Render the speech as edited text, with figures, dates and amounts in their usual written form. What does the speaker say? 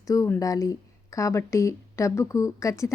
ఉండాలి. కాబట్టి డబ్బుకు ఖచ్చితంగా.